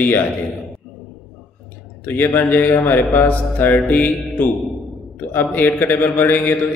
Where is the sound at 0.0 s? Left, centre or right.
Left.